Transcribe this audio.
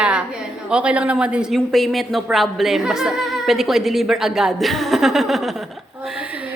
Yan, Okay lang naman din yung payment, no problem. Basta pwede ko i-deliver agad. Oo, kasi may